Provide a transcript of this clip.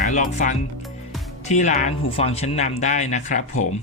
ลองฟัง ที่ร้านหูฟังชั้นนำได้นะครับผม